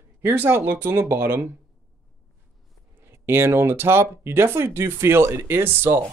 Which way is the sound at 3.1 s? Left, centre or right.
Right.